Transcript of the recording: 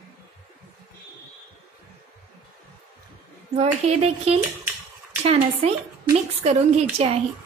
व हे देखील छान असे मिक्स करून घ्यायचे आहे.